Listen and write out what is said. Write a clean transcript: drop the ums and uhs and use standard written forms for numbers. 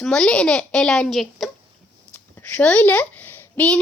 İhtimalle elenecektim. Şöyle.